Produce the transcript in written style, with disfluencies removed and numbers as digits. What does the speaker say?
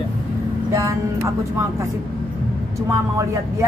Dan aku cuma mau lihat dia.